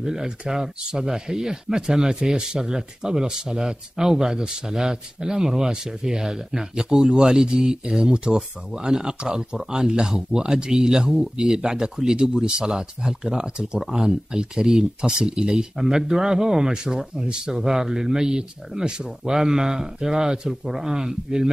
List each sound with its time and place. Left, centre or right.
0.0 s speech: centre